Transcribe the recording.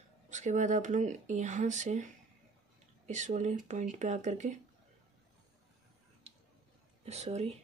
उसके बाद आप लोग यहाँ से इस वाले पॉइंट पे आकर के, सॉरी।